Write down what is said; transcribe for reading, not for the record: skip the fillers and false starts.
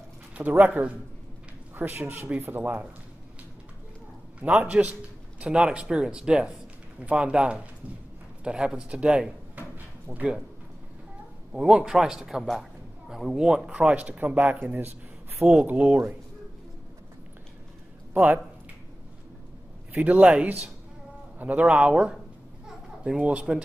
For the record, Christians should be for the latter. Not just to not experience death and find dying. If that happens today, we're good. But we want Christ to come back. We want Christ to come back in His full glory. But if He delays another hour, then we will spend